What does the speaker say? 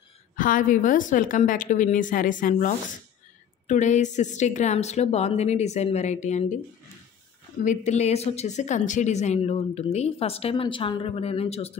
Hi viewers, welcome back to Vinny Sarees and Vlogs. Today 60 గ్రామ్స్లో bandhani design variety అండి. With lace వచ్చేసి కంచి డిజైన్లో ఉంటుంది. First time మన channel ఎవరైనా చూస్తున్నారు.